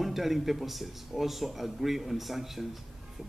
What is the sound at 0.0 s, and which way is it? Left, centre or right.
Speech, centre.